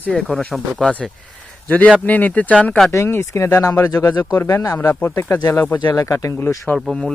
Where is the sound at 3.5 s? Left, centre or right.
Left.